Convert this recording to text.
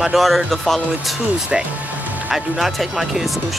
My daughter the following Tuesday. I do not take my kids school.